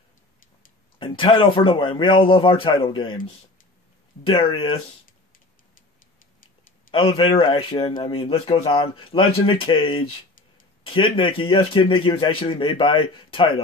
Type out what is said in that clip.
And Taito for the win. We all love our Taito games. Darius. Elevator Action. I mean, list goes on. Legend of Cage. Kid Niki. Yes, Kid Niki was actually made by Taito.